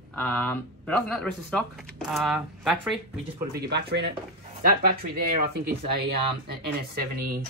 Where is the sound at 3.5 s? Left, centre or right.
Right.